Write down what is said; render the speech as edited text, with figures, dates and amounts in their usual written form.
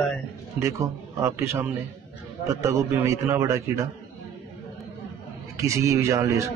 देखो आपके सामने पत्ता गोभी में इतना बड़ा कीड़ा किसी की भी जान ले सकता।